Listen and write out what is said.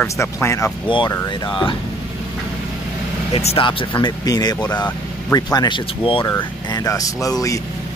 The plant of water. It stops it from it being able to replenish its water and slowly.